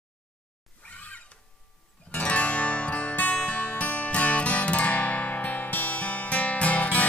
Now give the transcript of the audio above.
(no speech)